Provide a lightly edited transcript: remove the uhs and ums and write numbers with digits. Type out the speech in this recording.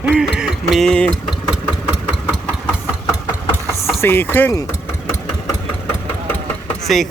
มี 4 ครึ่ง 4